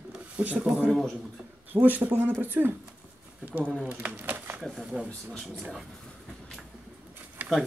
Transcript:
Такого Почта плохо, не може бути. Почта погано працює? Такого не може бути. Чекайте, я знайомлюся з вашим заявою. Так,